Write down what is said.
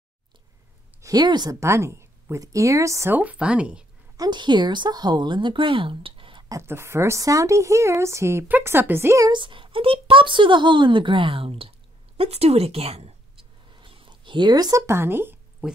Here's a bunny with ears so funny, and here's a hole in the ground. At the first sound he hears, he pricks up his ears and he pops through the hole in the ground. Let's do it again. Here's a bunny with